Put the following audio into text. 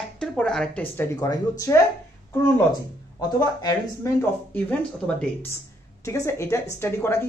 একটার পরে আরেকটা স্টাডি করাই হচ্ছে ক্রোনোলজি অথবা arrangement of events অথবা ডেটস, ঠিক আছে? এটা স্টাডি করা কি।